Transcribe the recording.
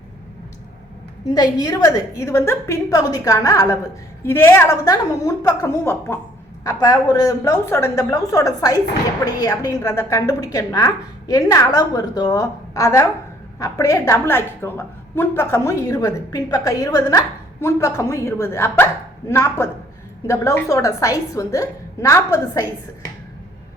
இந்த 20 இது வந்து பின்பகுதிக்கான அளவு. இதே அளவு தான் நம்ம முன்பக்கமும் வைப்போம். அப்போ ஒரு ப்ளவுஸோட இந்த ப்ளவுஸோட சைஸ் எப்படி அப்படின்றத கண்டுபிடிக்கணும்னா என்ன அளவு வருதோ அதை அப்படியே டபுள் ஆக்கிக்கோங்க. முன்பக்கமும் 20, பின்பக்கம் 20னா முன்பக்கமும் 20, அப்போ 40. இந்த ப்ளவுஸோட சைஸ் வந்து 40 சைஸு.